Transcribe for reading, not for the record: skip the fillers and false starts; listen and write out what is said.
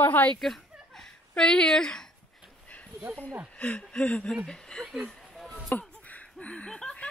Our hike. Right here. Gapang na.